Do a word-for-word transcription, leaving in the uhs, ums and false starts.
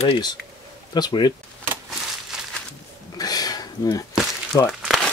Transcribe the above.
These. That's weird. Yeah. Right.